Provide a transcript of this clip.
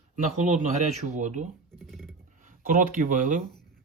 На холодну гарячу воду. Короткий вилив.